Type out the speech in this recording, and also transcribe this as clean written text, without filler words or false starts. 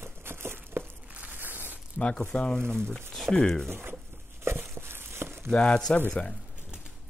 Microphone number 2. That's everything.